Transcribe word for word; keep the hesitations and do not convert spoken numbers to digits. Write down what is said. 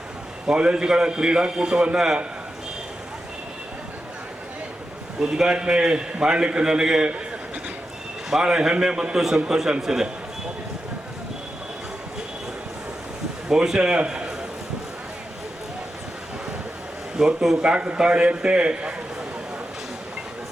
ಕಾಲೇಜುಗಳ ಕ್ರೀಡಾಕೂಟವನ್ನು ಉದ್ಘಾಟನೆ ಮಾಡಲಿಕ್ಕೆ ನನಗೆ ಬಹಳ ಹೆಮ್ಮೆ ಮತ್ತು ಸಂತೋಷ ಅನಿಸಿದೆ. ಬಹುಶಃ ಇವತ್ತು ಕಾಕತಾಳೀಯಂತೆ.